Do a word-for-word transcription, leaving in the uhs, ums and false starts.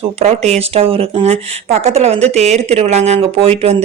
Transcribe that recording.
சூப்பராக டேஸ்ட்டாகவும் இருக்குங்க. பக்கத்தில் வந்து தேர் திருவிழாங்க. அங்கே போயிட்டு வந்து.